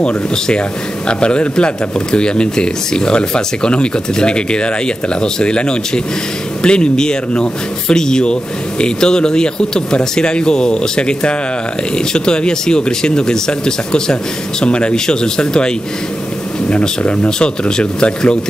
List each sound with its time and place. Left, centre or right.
0.0 s a man's voice: centre